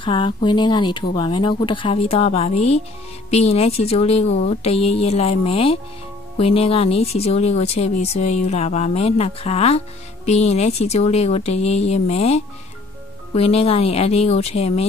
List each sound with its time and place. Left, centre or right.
0.0 s speech: centre